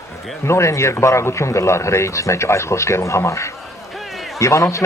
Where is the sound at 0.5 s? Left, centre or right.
Left.